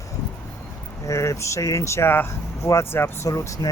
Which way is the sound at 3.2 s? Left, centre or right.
Left.